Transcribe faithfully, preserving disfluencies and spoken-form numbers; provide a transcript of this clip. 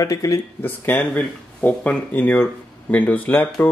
Automatically the scan will open in your Windows laptop.